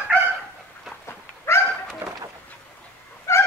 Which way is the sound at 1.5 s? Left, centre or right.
Left.